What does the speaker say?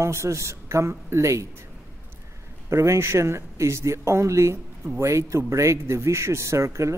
Responses come late. Prevention is the only way to break the vicious circle.